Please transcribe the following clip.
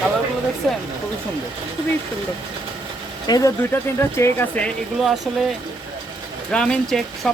কালারগুলো দেখছেন, খুবই সুন্দর, খুবই সুন্দর। এই যে দুইটা তিনটা চেক আছে, এগুলো আসলে গ্রামীণ চেক, সব।